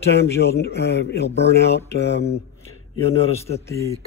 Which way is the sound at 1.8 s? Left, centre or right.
Left.